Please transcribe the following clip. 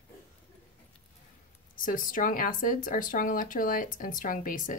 So strong acids are strong electrolytes and strong bases.